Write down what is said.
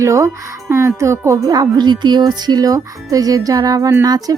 তো কবি আবৃত্তিও ছিল। তো যে যারা আবার নাচে।